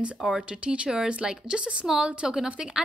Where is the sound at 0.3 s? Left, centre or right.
Right.